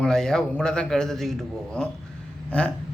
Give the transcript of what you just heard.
ஐயா, உங்களை தான் கழுத்தை தூக்கிட்டு போவோம்.